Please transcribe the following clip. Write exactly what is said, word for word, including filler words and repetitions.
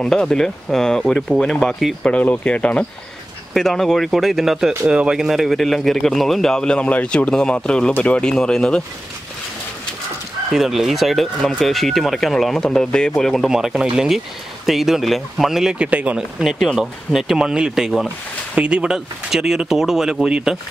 ഉണ്ട്. അതിൽ ഒരു പൂവനും ബാക്കി പെടകളും ഒക്കെ ആയിട്ടാണ്. അപ്പോൾ ഇതാണ് കോഴിക്കോട്. ഇതിന്റെ അകത്ത് വൈകുന്നേരം ഇവരെല്ലാം കയറി കിടന്നോളും. രാവിലെ നമ്മൾ അഴിച്ചു വിടുന്നത് മാത്രമേ ഉള്ളൂ പരിപാടി എന്ന് പറയുന്നത്. ഇതുണ്ടല്ലേ, ഈ സൈഡ് നമുക്ക് ഷീറ്റ് മറയ്ക്കാനുള്ളതാണ്. തണ്ട് അതേപോലെ കൊണ്ട് മറയ്ക്കണം, ഇല്ലെങ്കിൽ ഇത് കണ്ടില്ലേ മണ്ണിലേക്ക് ഇട്ടേക്കുവാണ്. നെറ്റ് കണ്ടോ, നെറ്റ് മണ്ണിൽ ഇട്ടേക്കുവാണ്. അപ്പോൾ ഇതിവിടെ ചെറിയൊരു തോട് പോലെ കോരിയിട്ട്.